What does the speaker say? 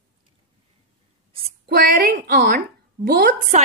Squaring on both sides.